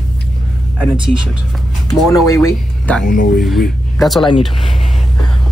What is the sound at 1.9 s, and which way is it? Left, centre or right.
Speech, centre.